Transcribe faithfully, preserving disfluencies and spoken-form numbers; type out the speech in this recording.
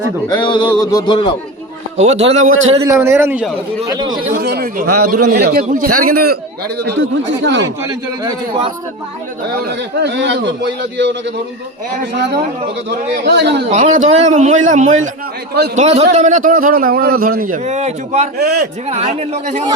এই, ও, ও, ও, ধরে নাও। ও ধরে না, ও ছেড়ে দিলে হবে না, এরা নিয়ে যাও। হ্যাঁ, দুটো নিয়ে যাও স্যার। কিন্তু তুই খুলছিস কেন? এই, ওনাকে, এই, একজন মহিলা দিয়ে ওনাকে ধরুন তো, ওকে ধরে নিয়ে। আমরা ধরে মহিলা মহিলা তোমরা ধরতে হবে না, তোমরা ধরো না, ওরা ধরে নিয়ে যাবে। যেখানে আইনের লোক।